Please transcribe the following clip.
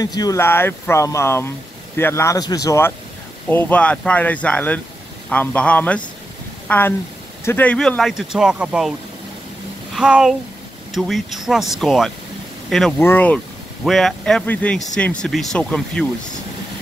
To you live from the Atlantis Resort over at Paradise Island, Bahamas. And today we'd like to talk about how do we trust God in a world where everything seems to be so confused.